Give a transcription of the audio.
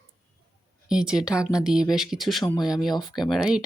এই যে ঢাকনা দিয়ে বেশ কিছু সময় আমি অফ ক্যামেরায়।